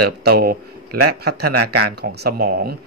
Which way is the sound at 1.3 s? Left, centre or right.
Right.